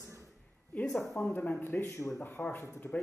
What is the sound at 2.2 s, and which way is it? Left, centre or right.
Speech, left.